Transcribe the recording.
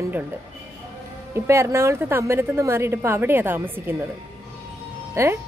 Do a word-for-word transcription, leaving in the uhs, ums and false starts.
ഉണ്ട്. ഇപ്പം എറണാകുളത്ത് തമ്മനത്തുനിന്ന് മാറിയിട്ട് ഇപ്പം അവിടെയാണ് താമസിക്കുന്നത്. ഏ.